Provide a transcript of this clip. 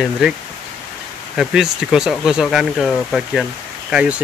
Hendrik habis digosok-gosokkan ke bagian kayu.